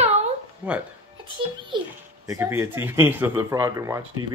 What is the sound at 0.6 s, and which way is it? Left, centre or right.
Speech, centre.